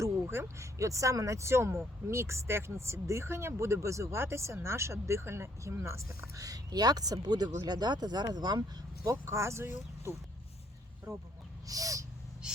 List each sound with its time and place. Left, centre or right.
0.3 s speech: right
9.0 s speech: right
11.6 s a sound: right
12.4 s gasp: centre